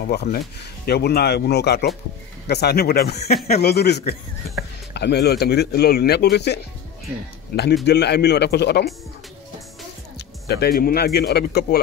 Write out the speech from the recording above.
Boo xam ne yow bu naawee mënoo kaa topp, nga sànni bu dem, loolu du risque. Ah, mais loolu tamit loolu nekkul risque, ndax nit jël na ay millions def ko si otom, te tey jii mun naa génn oto bi këpp wala.